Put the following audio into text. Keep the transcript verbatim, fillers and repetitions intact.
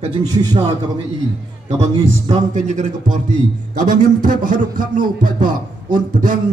Kajing shisha kabang i kabang i stang kenya ke parti kabang im tep haduk katno pai pa on pedang.